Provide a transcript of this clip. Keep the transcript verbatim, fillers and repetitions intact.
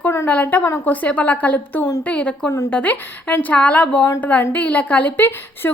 ఉండాలంటే మనం కొద్దిసేపు అలా కలుపుతూ ఉంటే ఇరక్కుండా ఉంటుంది అండ్ చాలా బాగుంటుంది అండి. ఇలా కలిపి.